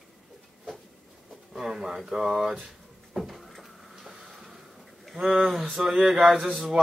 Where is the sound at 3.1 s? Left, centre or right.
Centre.